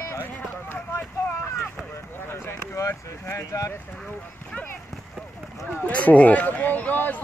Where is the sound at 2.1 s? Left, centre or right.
Left.